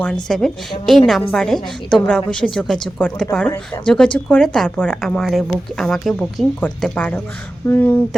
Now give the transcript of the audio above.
17 এই নাম্বারে তোমরা অবশ্যই যোগাযোগ করতে পারো। যোগাযোগ করে তারপর আমাকে বুকিং করতে পারো। তো।